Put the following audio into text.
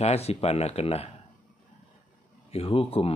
Kasa sipana kennah ihukum